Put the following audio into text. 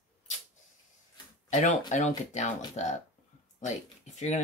I don't get down with that. Like, if you're gonna